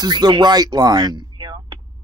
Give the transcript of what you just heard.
Is the right line.